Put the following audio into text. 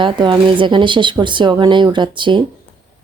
তো আমি যেখানে শেষ করছি ওখানেই উঠাচ্ছি।